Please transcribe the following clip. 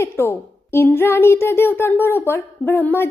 येतो. इंद्र आणि इतर देवतांबरोबर ब्रह्मा.